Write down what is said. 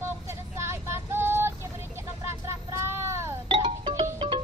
ងសេរសាយបានដូចជាព្រះរាជតម្រាស់ត្រាស់ប្រើប្រាក់ពិធី។